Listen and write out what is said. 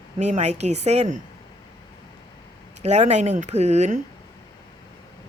มีไหมกี่เส้น แล้วในหนึ่งผืน